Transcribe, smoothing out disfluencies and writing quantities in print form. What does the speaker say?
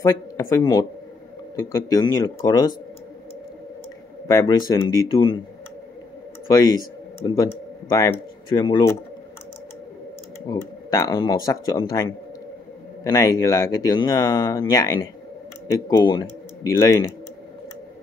Effect, effect 1 tôi có tiếng như là chorus, vibration, detune, phase, vân vân, vibe, tremolo, tạo màu sắc cho âm thanh. Cái này thì là cái tiếng nhại này, echo này, delay này.